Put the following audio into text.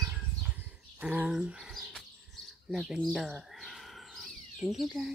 Ang lavender. Thank you, guys.